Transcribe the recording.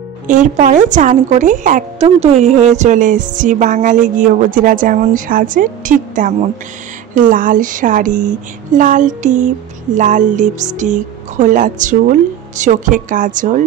এরপরে চান করে একদম তৈরি হয়ে চলে এসেছি। বাঙালি গৃহবধূরা যেমন সাজে ঠিক তেমন। লাল শাড়ি, লাল টিপ, লাল লিপস্টিক, খোলা চুল, চোখে কাজল।